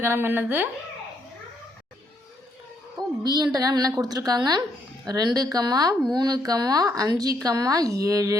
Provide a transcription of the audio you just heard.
கணம் என்னது? இப்போ பி என்ற கணம் என்ன கொடுத்துருக்காங்க? 2, 3, 5, 7.